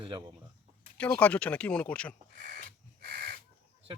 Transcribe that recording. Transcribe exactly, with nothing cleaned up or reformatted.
যাবো আমরা। কেন কাজ হচ্ছে না, কি মনে করছেন? সে।